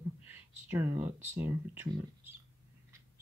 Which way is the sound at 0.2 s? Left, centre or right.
Centre.